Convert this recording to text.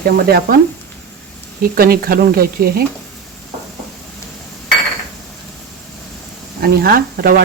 त्यामध्ये आपण ही कणिक घालून घ्यायची आहे आणि हा रवा.